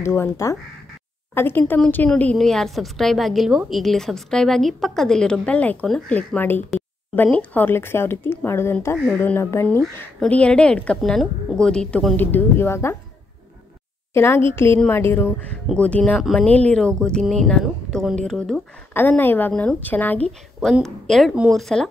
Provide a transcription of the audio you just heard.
ಅಂತ. ಅದಕ್ಕಿಂತ ಮುಂಚೆ ನೋಡಿ, ಇನ್ನೂ ಯಾರು ಸಬ್ಸ್ಕ್ರೈಬ್ ಆಗಿಲ್ವೋ ಈಗಲೇ ಸಬ್ಸ್ಕ್ರೈಬ್ ಆಗಿ ಪಕ್ಕದಲ್ಲಿರೋ ಬೆಲ್ ಐಕಾನ್ನ ಕ್ಲಿಕ್ ಮಾಡಿ. ಬನ್ನಿ ಹಾರ್ಲಿಕ್ಸ್ ಯಾವ ರೀತಿ ಮಾಡೋದಂತ ನೋಡೋಣ ಬನ್ನಿ. ನೋಡಿ, 2 ಕಪ್ ನಾನು ಗೋಧಿ ತೊಗೊಂಡಿದ್ದು. ಇವಾಗ ಚೆನ್ನಾಗಿ ಕ್ಲೀನ್ ಮಾಡಿರೋ ಗೋಧಿನ, ಮನೆಯಲ್ಲಿರೋ ಗೋಧಿನೇ ನಾನು ತೊಗೊಂಡಿರೋದು. ಅದನ್ನು ಇವಾಗ ನಾನು ಚೆನ್ನಾಗಿ ಒಂದು 2-3 ಸಲ.